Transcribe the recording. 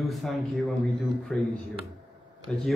Do thank you and we do praise you that you.